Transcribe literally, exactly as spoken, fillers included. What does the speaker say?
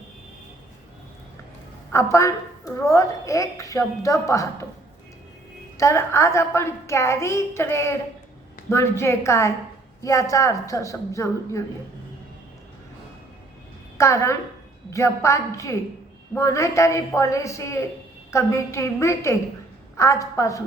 आपण रोज एक शब्द पाहतो, तर आज आपण कॅरी ट्रेड म्हणजे काय याचा अर्थ समजावून घेऊया, कारण जपानची monetary policy committee meeting आजपासून.